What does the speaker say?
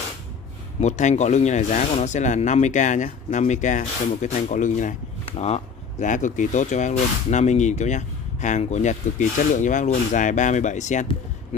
Một thanh cọ lưng như này giá của nó sẽ là 50k nhá, 50k cho một cái thanh cọ lưng như này. Đó, giá cực kỳ tốt cho bác luôn, 50.000 các bác nhá. Hàng của Nhật cực kỳ chất lượng cho bác luôn, dài 37 cm.